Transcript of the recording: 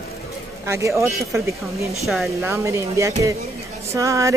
आगे और सफ़र दिखाऊंगी इंशाअल्लाह। मेरे इंडिया के सारे।